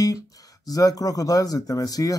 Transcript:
The crocodiles التماسيح.